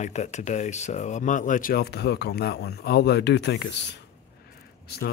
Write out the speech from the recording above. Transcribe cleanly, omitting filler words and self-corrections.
Like that today, so I might let you off the hook on that one. Although I do think it's not.